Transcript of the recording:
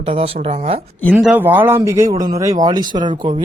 சொல்றாங்க. இந்த வாலாம்பிகை உடனுறை வாலீஸ்வரர் கோவில்.